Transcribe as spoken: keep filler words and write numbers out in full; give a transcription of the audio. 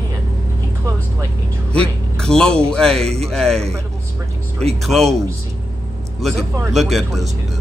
He closed like a train. He closed. Hey, hey. He closed. Look at look at the, the.